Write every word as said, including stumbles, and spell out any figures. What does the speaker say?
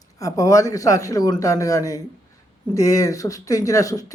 అపవాదికి సాక్షులుగా ఉంటాను. కానీ దే సృష్టించిన సృష్టి.